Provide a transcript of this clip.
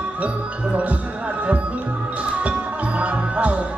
ถนนราชพฤกษ์ ทางเข้า